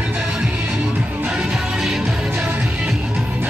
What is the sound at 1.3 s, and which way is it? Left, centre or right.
Music, centre.